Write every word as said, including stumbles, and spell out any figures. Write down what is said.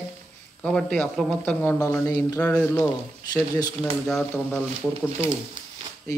కాబట్టి అప్రమత్తంగా ఉండాలని, ఇంట్రాడేలో షేర్ చేసుకునే వాళ్ళు జాగ్రత్తగా ఉండాలని కోరుకుంటూ.